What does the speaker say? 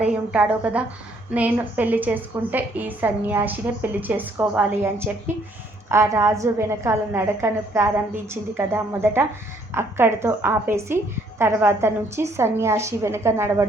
ఉంటాడో కదా, నేను పెళ్లి చేసుకుంటే ఈ సన్యాసినే పెళ్లి చేసుకోవాలి అని చెప్పి ఆ రాజు వెనకాల నడకను ప్రారంభించింది కదా మొదట. అక్కడితో ఆపేసి తర్వాత నుంచి సన్యాసి వెనుక నడవడం.